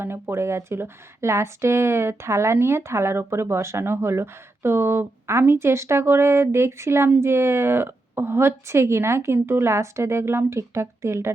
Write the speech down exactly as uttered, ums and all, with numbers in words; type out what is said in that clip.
পড়ে গেছিলো। লাস্টে থালা নিয়ে থালার ওপরে বসানো হলো। তো আমি চেষ্টা করে দেখছিলাম যে হচ্ছে কি না, কিন্তু লাস্টে দেখলাম ঠিকঠাক তেলটা।